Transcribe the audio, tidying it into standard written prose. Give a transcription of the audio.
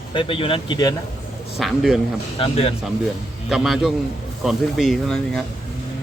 ไปอยู่นั้นกี่เดือนนะ 3 เดือนครับ 3 เดือน 3 เดือน กลับมาช่วงก่อนสิ้นปีเท่านั้นเองครับ